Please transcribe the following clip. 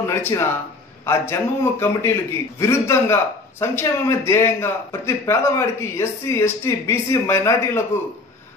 నడిచిన ఆ జన్మభూమి కమిటీలకి విరుద్ధంగా సంక్షేమమే ధ్యేయంగా ప్రతి పేదవాడికి SC, ST, BC, మైనార్టీలకు